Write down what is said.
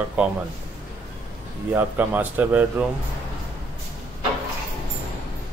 Common. ये आपका master bedroom.